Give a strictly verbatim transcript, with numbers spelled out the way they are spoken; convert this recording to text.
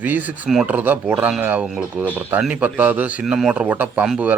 We six motor தான் போடுறாங்க அவங்களுக்கு. அப்புறம் தண்ணி பத்தாது, சின்ன மோட்டர் போட்டால் பம்பு வேறு.